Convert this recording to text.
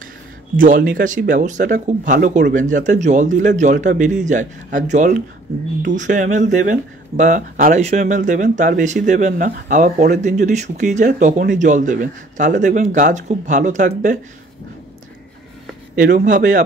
জল নিকাশি ব্যবস্থাটা খুব ভালো করবেন, যাতে জল দিলে জলটা বেরিয়ে যায়। আর জল 200 ml দেবেন বা 250 ml দেবেন, তার বেশি দেবেন না। আবার পরের দিন যদি শুকিয়ে যায় তখনই জল দেবেন, তাহলে দেখবেন গাছ খুব ভালো থাকবে। এরমভাবেই।